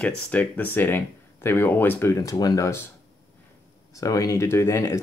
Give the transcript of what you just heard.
Stick the setting that we always boot into Windows. So what you need to do then is